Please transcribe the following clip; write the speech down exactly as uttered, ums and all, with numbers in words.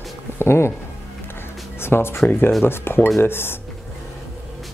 Mmm, smells pretty good. Let's pour this.